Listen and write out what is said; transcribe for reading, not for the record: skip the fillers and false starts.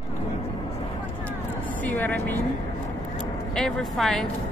See what I mean? Every 5